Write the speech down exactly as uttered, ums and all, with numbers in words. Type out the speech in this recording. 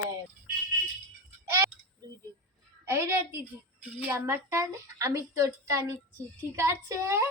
এই রে দিদি, তুই আমারটা নে, আমি তোরটা নিচ্ছি, ঠিক আছে?